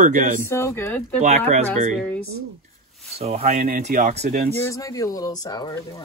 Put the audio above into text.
Good. They're so good. They're black raspberries. So high in antioxidants. Yours might be a little sour. They weren't.